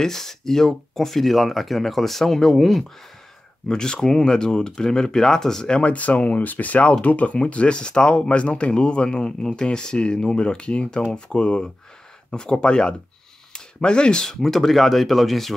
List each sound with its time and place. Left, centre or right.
0.0 s speech: centre
3.6 s speech: centre
5.7 s speech: left
14.2 s speech: centre